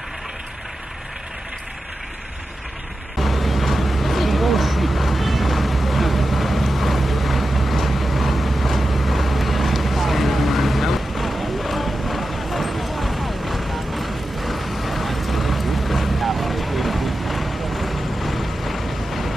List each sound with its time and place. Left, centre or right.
3.2 s vehicle: centre